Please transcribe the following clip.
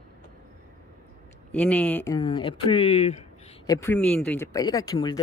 얘네 애플미인도 이제 빨갛게 물들.